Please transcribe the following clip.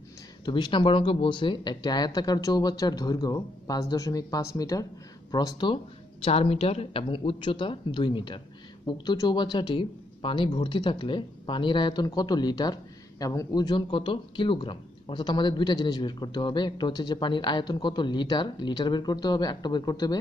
তো 20 নম্বর অঙ্ক বলছে একটি আয়তাকার চৌবাচ্চার দৈর্ঘ্য 5.5 মিটার, প্রস্থ 4 মিটার এবং উচ্চতা 2 মিটার। উক্ত চৌবাচ্চাটি পানি ভর্তি থাকলে পানির আয়তন কত লিটার এবং ওজন কত কিলোগ্রাম? অর্থাৎ আমাদের দুইটা জিনিস বের করতে হবে, একটা হচ্ছে যে পানির আয়তন কত লিটার, লিটার বের করতে হবে, একটা বের করতে হবে।